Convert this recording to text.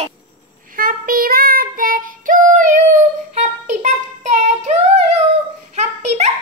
Happy birthday to you. Happy birthday to you. Happy.